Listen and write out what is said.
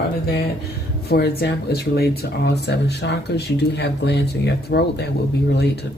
Of that. For example, it's related to all seven chakras. You do have glands in your throat that will be related to